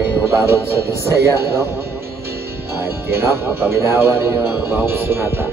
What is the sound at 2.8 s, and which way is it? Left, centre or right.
Speech, right.